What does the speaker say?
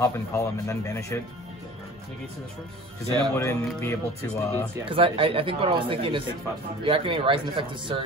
Hop and call him and then banish it. Because then it wouldn't be able to. Because I think what I was thinking is you activate Rising Effect to search.